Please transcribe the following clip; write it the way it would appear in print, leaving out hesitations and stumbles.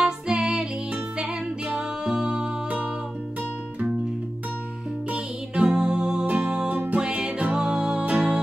Del incendio y no puedo.